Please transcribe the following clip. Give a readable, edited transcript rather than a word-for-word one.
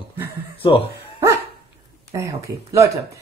So. Ja, okay. Leute,